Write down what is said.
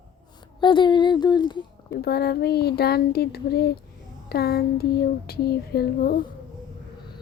এবার আমি ডান্ডি ধরে টান দিয়ে উঠিয়ে ফেলবো।